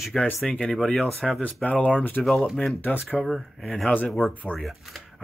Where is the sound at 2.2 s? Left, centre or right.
Centre.